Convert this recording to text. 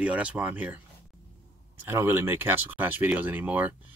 That's why I'm here. I don't really make Castle Clash videos anymore.